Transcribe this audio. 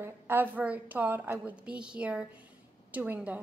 Ever thought I would be here doing this.